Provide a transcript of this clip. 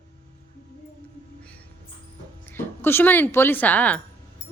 ಕುಸುಮ, ನೀನು ಪೊಲೀಸಾ?